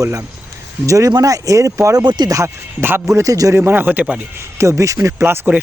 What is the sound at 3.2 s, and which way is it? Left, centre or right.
Speech, right.